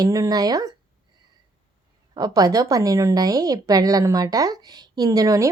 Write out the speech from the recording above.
ఎన్ని ఉన్నాయో 10 12 ఉన్నాయి పెడలు అనమాట. ఇందులోని.